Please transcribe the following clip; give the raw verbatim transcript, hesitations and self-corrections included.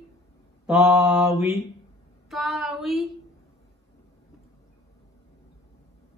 طاوي. طاوي.